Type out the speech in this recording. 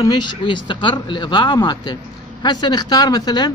يرمش ويستقر الإضاءة مالته. هسه نختار مثلا.